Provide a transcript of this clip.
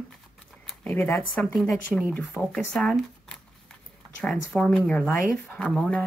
Maybe that's something that you need to focus on. Transforming your life,